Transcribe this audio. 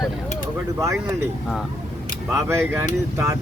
ఒకటి బాగినండి. బాబాయ్ కానీ తాత.